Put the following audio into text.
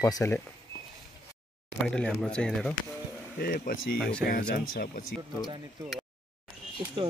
पसेले। Finally हाम्रो चाहिँ यहाँनिर ए पछि यो कहाँ जान्छ पछि। यस्तो।